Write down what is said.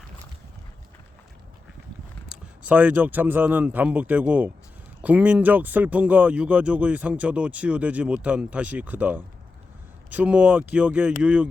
사회적 참사는 반복되고 국민적 슬픔과 유가족의 상처도 치유되지 못한 탓이 크다. 추모와 기억의.